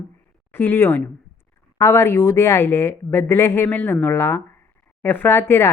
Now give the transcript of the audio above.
കിലിയോനും. അവർ യൂദയായിലെ ബെത്ലഹേമിൽ നിന്നുള്ള എഫ്രാത്യരായ.